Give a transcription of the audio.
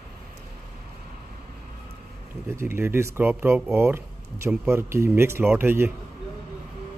ठीक है जी, ladies crop top और जंपर की मिक्स लॉट है ये।